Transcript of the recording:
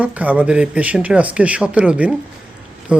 আমাদের এই পেশেন্টের আজকে 17 দিন। তো